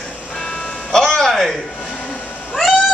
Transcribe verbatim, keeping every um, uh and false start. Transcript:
All right.